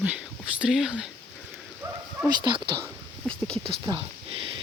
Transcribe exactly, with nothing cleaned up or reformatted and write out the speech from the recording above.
Ми обстригли. Ось так то. Ось такі то справи.